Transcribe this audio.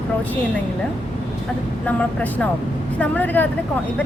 Approach ചെയ്യുന്നെങ്കിൽ അത് നമ്മളെ പ്രശ്നമാവും. പക്ഷെ നമ്മളൊരു കാര്യത്തിന് ഇവൻ.